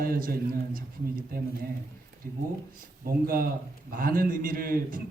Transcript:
쌓여져 있는 작품이기 때문에 그리고 뭔가 많은 의미를.